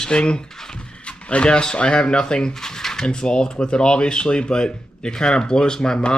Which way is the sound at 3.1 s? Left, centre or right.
Left.